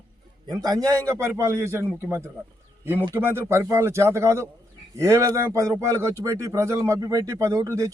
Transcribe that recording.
ఇంత అన్యాయంగా పరిపాలన చేశాడు ముఖ్యమంత్రి గారు. ఈ ముఖ్యమంత్రి పరిపాలన చేత కాదు. ఏ విధంగా 10 రూపాయలు ఖర్చు పెట్టి ప్రజలు మభ్యపెట్టి 10 ఓట్లు తెచ్చి.